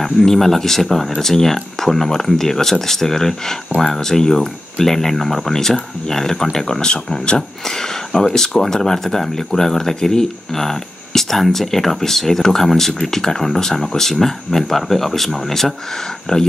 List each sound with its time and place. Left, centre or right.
0.0 s speech: centre
6.8 s speech: left